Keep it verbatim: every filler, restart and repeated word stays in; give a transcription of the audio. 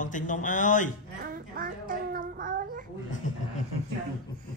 បងទិញនំឲ្យ បងទិញនំឲ្យ។